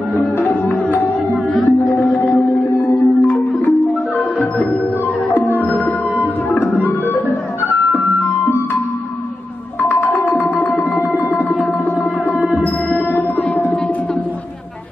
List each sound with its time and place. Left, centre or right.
1.5 s music: centre
3.2 s music: left
5.6 s music: left
9.8 s music: left
12.4 s music: centre